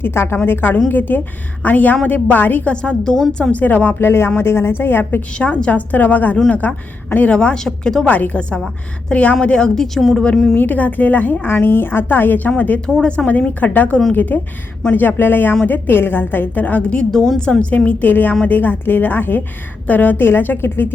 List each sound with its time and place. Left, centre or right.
0.0 s a woman's voice: left
2.6 s a woman's voice: left
3.5 s a woman's voice: left
3.9 s a woman's voice: left
5.3 s a woman's voice: left
7.3 s a woman's voice: centre
8.0 s a woman's voice: left; by 10.2 s centre
10.5 s a woman's voice: left
11.4 s a woman's voice: left
17.1 s a woman's voice: centre
17.7 s a woman's voice: left
19.9 s a woman's voice: left
20.1 s a woman's voice: left
20.6 s speech: left